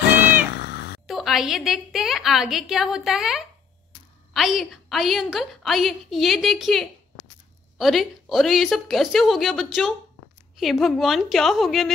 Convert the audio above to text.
तो आइए देखते हैं आगे क्या होता है। आइए आइए अंकल आइए, ये देखिए। अरे अरे ये सब कैसे हो गया बच्चों? हे भगवान, क्या हो गया?